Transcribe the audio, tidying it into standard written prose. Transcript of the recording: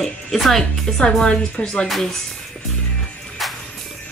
It's like one of these purses like this.